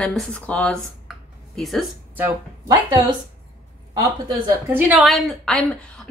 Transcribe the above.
And Mrs. Claus pieces. So like those. I'll put those up because, you know, I'm